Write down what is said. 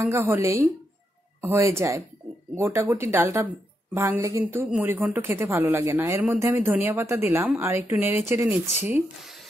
ভাঙ্গা হলেই হয়ে যায়। গোটা গোটি ডালটা ভাঙলে কিন্তু মুড়িঘণ্ট খেতে ভালো লাগে না। এর মধ্যে আমি ধনিয়া পাতা দিলাম আর একটু নেড়ে চেড়ে নিচ্ছি।